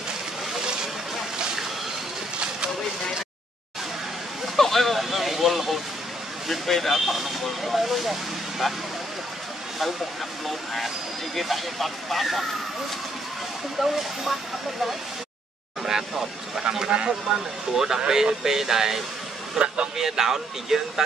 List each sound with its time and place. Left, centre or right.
4.6 s a sound: centre
6.7 s speech: centre
10.4 s speech: centre
13.7 s speech: centre
15.8 s speech: centre
19.6 s a sound: centre
20.0 s speech: centre